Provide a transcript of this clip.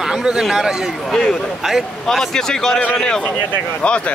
हाम्रो चाहिँ नारा यही हो है। अब त्यसै गरेर नै अब हस्।